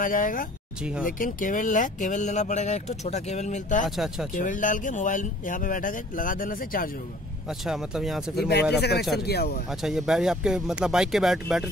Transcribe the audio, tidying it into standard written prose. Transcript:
आ जाएगा। जी हाँ। लेकिन केबल है, केबल लेना पड़ेगा, एक तो छोटा केबल मिलता है। अच्छा। केबल डाल के मोबाइल यहाँ पे बैठा के लगा देने से चार्ज होगा। अच्छा, मतलब यहाँ से फिर मोबाइल आपका चार्ज किया हुआ है। अच्छा, ये बैटरी आपके मतलब बाइक के बैटरी।